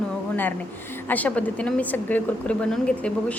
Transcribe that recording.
होणार नाही. अशा पद्धतीनं मी सगळे कुरकुरे बनवून घेतले. बघू.